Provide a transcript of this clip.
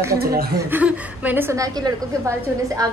मैंने सुना है कि लड़कों के बाल छूने से आग।